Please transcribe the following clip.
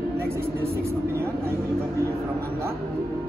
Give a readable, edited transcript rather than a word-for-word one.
Next is the sixth opinion. I will continue from Anda.